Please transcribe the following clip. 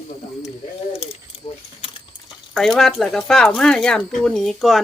ไปวัดแล้วก็ฟ้าวมา ย้านปู่หนีก่อน